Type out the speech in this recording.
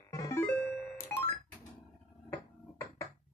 (no speech)